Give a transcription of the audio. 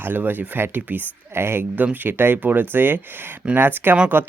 ভালোবাসি, fatty piece, একদম সেটাই পড়েছে। মানে আজকে আমার কত।